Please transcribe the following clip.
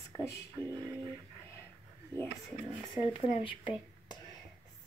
Și ia să-l punem și pe.